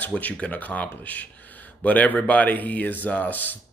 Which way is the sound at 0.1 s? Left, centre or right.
Left.